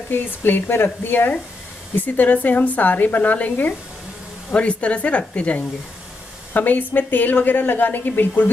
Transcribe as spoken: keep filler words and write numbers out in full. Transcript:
के इस प्लेट में रख दिया है। इसी तरह से हम सारे बना लेंगे और इस तरह से रखते जाएंगे। हमें इसमें तेल वगैरह लगाने की बिल्कुल भी।